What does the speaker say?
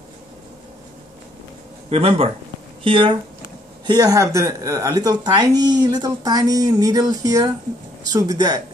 Remember, here I have a little tiny needle here. Should be the